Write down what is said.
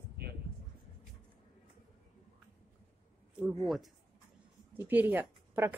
Вот. Теперь я